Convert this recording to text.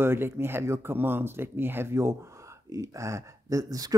Let me have your commands. Let me have your... The